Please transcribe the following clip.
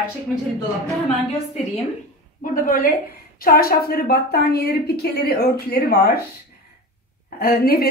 Çekmeceli dolapta hemen göstereyim. Burada böyle çarşafları, battaniyeleri, pikeleri, örtüleri var.